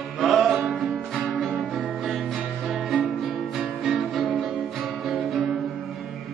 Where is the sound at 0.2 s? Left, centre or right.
Centre.